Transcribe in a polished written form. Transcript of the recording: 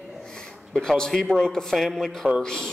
Because he broke a family curse.